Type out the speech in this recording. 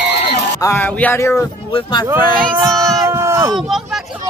All right, we out here with my friends. Hey guys, welcome back to the